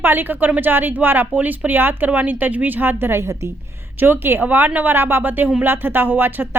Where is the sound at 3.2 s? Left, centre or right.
Right.